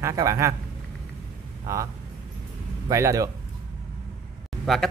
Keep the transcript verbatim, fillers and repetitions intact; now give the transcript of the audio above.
Ha các bạn ha. Đó. Vậy là được. Và cách.